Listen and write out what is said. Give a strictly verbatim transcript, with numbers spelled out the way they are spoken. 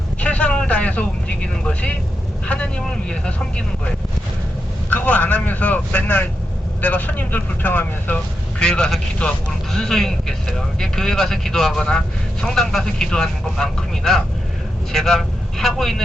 최선을 다해서 움직이는 것이 하느님을 위해서 섬기는 거예요. 그거 안 하면서 맨날 내가 손님들 불평하면서 교회 가서 기도하고 그럼 무슨 소용이 있겠어요. 이게 교회 가서 기도하거나 성당 가서 기도하는 것만큼이나 제가 하고 있는